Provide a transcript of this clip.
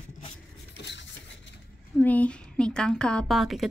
මේ නිකන් car Park එක.